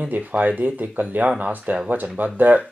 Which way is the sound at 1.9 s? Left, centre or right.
Right.